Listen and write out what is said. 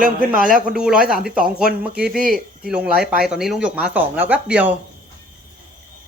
เริ่มขึ้นมาแล้วคนดู132คนเมื่อกี้พี่ที่ลงไลฟ์ไปตอนนี้ลุงหยกมา2แล้วแป๊บเดียว